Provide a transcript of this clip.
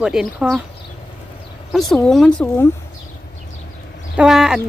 ปวดเอ็นคอ มันสูง มันสูง แต่ว่าอัน